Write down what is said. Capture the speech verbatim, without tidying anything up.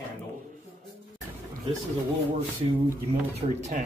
This is a World War Two military tent.